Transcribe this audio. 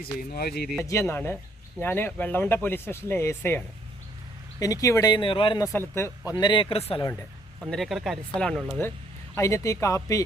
ചെയ്യുന്നു ആ രീതി. അജി എന്നാണ്. ഞാൻ വെള്ളമുണ്ട പോലീസ് സ്റ്റേഷനിലെ SI ആണ്. എനിക്കിവിടെ ഈ നീർവാരം എന്ന സ്ഥലത്ത് 1.5 ഏക്കർ സ്ഥലമുണ്ട്. 1.5 ഏക്കർ കരിസ്ഥലമാണുള്ളത്. അതിനകത്ത് ഈ കാപ്പി